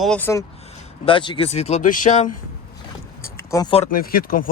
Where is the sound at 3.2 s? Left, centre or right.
Centre; by 4.5 s left.